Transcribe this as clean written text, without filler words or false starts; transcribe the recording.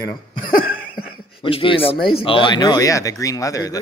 You know. He's doing amazing. Oh, I know. Yeah, the green leather.